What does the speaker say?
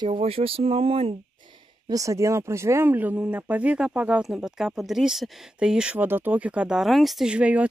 Jau važiuosim namo. Visą dieną pražvejojom, lynų nepavyko pagaut, nu bet ką padarysi, tai išvada tokia, kad dar anksti žvejot.